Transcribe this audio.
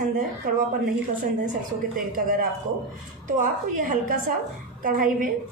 है, कड़वापन नहीं पसंद है सरसों के तेल का अगर आपको, तो आप ये हल्का सा कढ़ाई में।